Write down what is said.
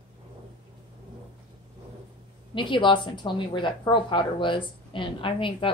Mickey Lawson told me where that pearl powder was, and I think that